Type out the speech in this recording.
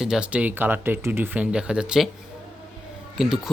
Just এই কালারটা একটু ডিফারেন্ট দেখা যাচ্ছে, কিন্তু খুব।